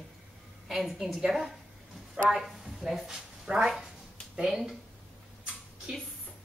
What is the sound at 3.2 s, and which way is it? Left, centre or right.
Speech, centre.